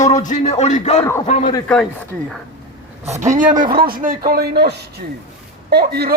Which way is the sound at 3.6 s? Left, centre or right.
Right.